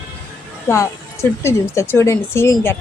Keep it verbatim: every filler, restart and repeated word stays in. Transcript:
చుట్టూ చూపిస్తా చూడండి సీలింగ్.